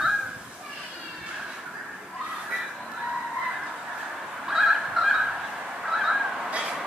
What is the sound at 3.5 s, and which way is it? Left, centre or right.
Fowl, centre.